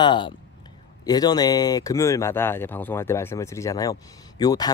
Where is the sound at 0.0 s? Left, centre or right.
Left.